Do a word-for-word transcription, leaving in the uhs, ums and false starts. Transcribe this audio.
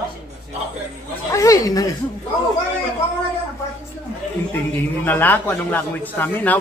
Ay, ina- Intindihin niyo na lang kung anong language namin, ha.